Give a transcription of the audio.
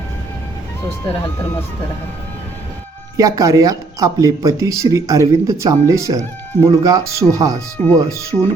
स्वस्थ राहाल तर मस्त राहाल. या कार्यात आपले पती श्री अरविंद चामले सर, मुलगा सुहास व सून.